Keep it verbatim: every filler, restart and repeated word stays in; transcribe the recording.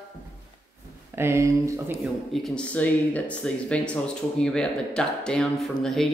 And I think you'll, you can see that's these vents I was talking about that duck down from the heating.